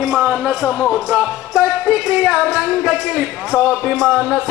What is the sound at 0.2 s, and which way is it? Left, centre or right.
Speech, centre.